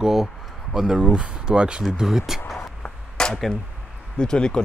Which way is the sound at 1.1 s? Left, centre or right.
Right.